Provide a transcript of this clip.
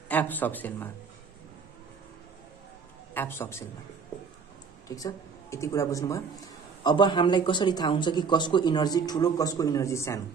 F सबसेलमा, F सबसेलमा। ठिक छ, यति कुरा बुझ्नुभयो। अब हामीलाई कसरी थाहा हुन्छ कि कसको इनर्जी ठुलो, कसको इनर्जी सानो?